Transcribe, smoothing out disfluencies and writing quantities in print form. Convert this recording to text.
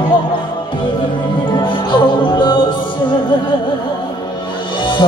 红楼深。